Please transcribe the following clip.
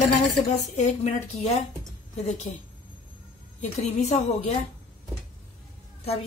मैंने इसे बस 1 मिनट किया है, ये देखें ये क्रीमी सा हो गया है। तब।